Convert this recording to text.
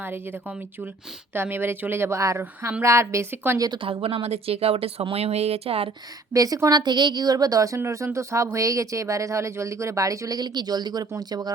আর এই যে দেখো আমি চুল, তো আমি এবারে চলে যাব। আর আমরা আর বেশিক্ষণ যেহেতু থাকবো না, আমাদের চেক আউটের সময় হয়ে গেছে। আর বেশিক্ষণ আর থেকেই কী করবো, দর্শন টর্শন তো সব হয়ে গেছে। এবারে তাহলে জলদি করে বাড়ি চলে গেলে কি জলদি করে পৌঁছাবো। কারণ।